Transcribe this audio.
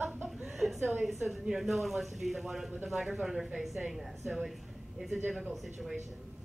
So you know, no one wants to be the one with the microphone in their face saying that. So it's a difficult situation.